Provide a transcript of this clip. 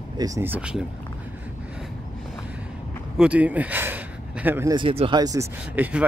Ist nicht so schlimm. Gut, wenn es jetzt so heiß ist, ich